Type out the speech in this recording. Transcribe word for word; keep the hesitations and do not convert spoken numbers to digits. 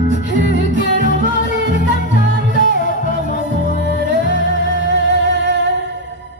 Y quiero morir cantando como muere.